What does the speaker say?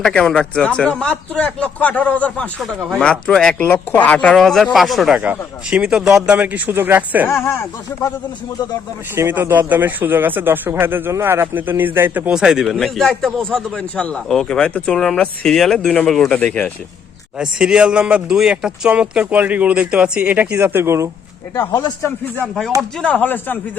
কেমন রাখতে চাচ্ছেন? দামটা মাত্র 1,18,500 টাকা ভাই। মাত্র 1,18,500 টাকা। সীমিত দরদামের কি সুযোগ রাখছেন? হ্যাঁ, দর্শক ভাইদের জন্য সীমিত দরদামের সুযোগ। সীমিত দরদামের সুযোগ আছে দর্শক ভাইদের জন্য। আর আপনি তো নিজ দায়িত্বে পৌঁছাই দিবেন নাকি? নিজ দায়িত্বে পৌঁছা দেবো ইনশাল্লাহ। ওকে ভাই, তো চলুন আমরা সিরিয়ালে 2 নম্বর গরুটা দেখে আসি। ভাই, সিরিয়াল নাম্বার 2 একটা চমৎকার কোয়ালিটি গরু দেখতে পাচ্ছি। এটা কি জাতের গরু? এটা হলস্টাইন ফ্রিজিয়ান ভাই, অরিজিনাল হলস্টাইন ফ্রিজিয়ান।